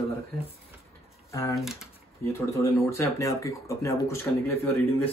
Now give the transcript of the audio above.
लगा रखा है। एंड ये थोड़े थोड़े नोट्स हैं अपने आप को खुश करने के लिए। If you are reading this.